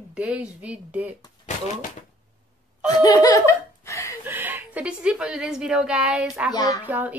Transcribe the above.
Today's video. So this is it for today's video, guys. I hope y'all.